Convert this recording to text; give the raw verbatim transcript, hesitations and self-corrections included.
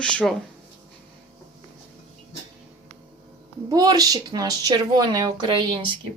Що? Борщик наш червоний український.